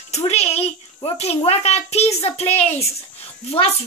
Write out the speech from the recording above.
Today, we're playing Workout Pizza Place. What's